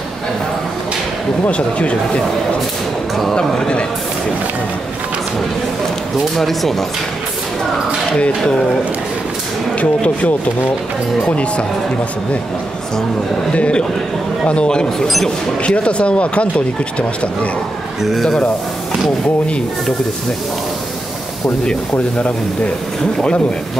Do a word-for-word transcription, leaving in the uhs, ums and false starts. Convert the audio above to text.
ろくばん車できゅうじゅうにてん。多分売れてない。そう。どうなりそうなんですか。えっと京都京都の小西さんいますよね。で、あの平田さんは関東に行くって言ってましたんで、だからもうごにろくですね。これでこれで並ぶんで、多分。